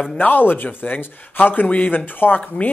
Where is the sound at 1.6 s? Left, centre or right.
Left.